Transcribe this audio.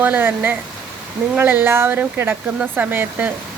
അതുപോലെ തന്നെ നിങ്ങളെല്ലാവരും കിടക്കുന്ന സമയത്ത്.